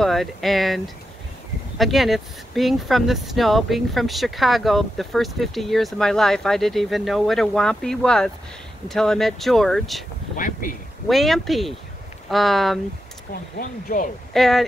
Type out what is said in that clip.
And again, it's being from the snow, being from Chicago, the first 50 years of my life, I didn't even know what a wampee was until I met George. Wampee. Wampee. From Guangzhou. And